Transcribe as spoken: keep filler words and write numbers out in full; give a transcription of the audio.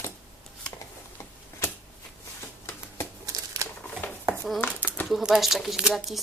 Mm, tu chyba jeszcze jakieś gratis.